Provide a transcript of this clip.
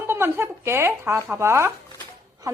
한 번만 세볼게. 다 봐봐.